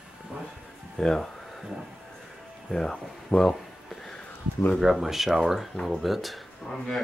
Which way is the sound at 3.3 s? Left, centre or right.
Left.